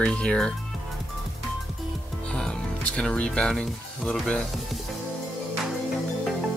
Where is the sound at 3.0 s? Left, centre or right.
Centre.